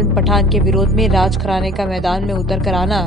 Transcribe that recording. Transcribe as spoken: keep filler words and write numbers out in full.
पठान के विरोध में राजघराने का मैदान में उतर कर आना।